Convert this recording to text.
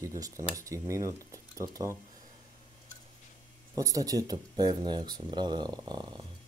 Do 14 minút toto. V podstate je to pevné, jak som vravel, a